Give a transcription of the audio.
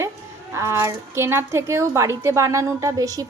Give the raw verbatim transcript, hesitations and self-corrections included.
আর কেনার থেকেও বাড়িতে বানানোটা বেশি।